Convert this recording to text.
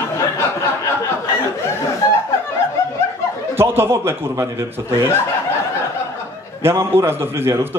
To w ogóle kurwa nie wiem, co to jest. Ja mam uraz do fryzjerów, to